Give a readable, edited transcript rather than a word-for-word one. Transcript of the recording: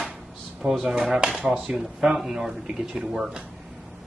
Suppose I would have to toss you in the fountain in order to get you to work.